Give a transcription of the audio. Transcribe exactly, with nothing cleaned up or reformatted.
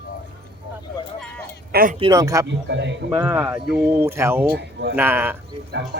อ่ะพี่น้องครับ มาอยู่แถวหนา